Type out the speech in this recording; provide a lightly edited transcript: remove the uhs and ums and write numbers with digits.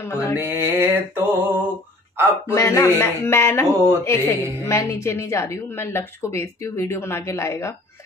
अपने तो अपने मैं ना एक सेकंड, मैं नीचे नहीं जा रही हूँ, मैं लक्ष्य को भेजती हूँ, वीडियो बना के लाएगा।